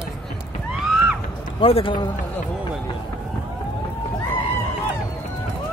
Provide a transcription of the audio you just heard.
और देखा।